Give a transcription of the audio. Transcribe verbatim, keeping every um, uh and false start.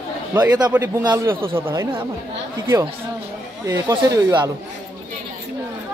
ल यतापट्टि बुङ्गालु जस्तो छ त होइन आमा, के के हो? ए कसरी हो यो आलु?